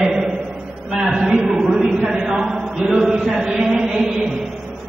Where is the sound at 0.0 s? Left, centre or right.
Centre.